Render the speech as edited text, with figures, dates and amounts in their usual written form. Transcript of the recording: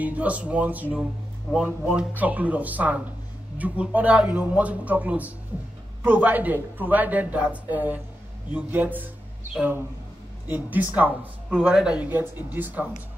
Just want, you know, one truckload of sand. You could order, you know, multiple truckloads, provided that you get a discount. Provided that you get a discount.